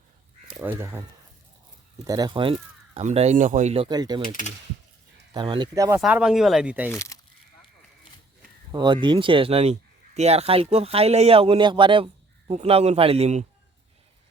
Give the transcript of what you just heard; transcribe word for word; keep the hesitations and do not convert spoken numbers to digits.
ওই দেখেন, ইতারে কইন আমরা এই কই লোকাল টমেটো। তার মানে কিতাবা সার ভাঙি পেলাই দিতাই নি। ও দিন শেষ নানি তে আর খাইলকো খাইলাইয়া ওগুন একবারে পুকনা ওগুন ফাড়ি দিমু।